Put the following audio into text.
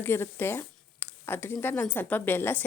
ಇರುತ್ತೆ. ಅದರಿಂದ ನಾನು ಸ್ವಲ್ಪ ಬೆಲ್ಲ.